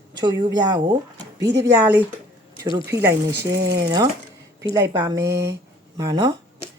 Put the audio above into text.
ချုပ်ရိုးပြားကိုဘီးတပြားလေးချိုတို့ဖိလိုက်မယ်ရှင်နော်။ဖိလိုက်ပါမယ်။မှာနော်။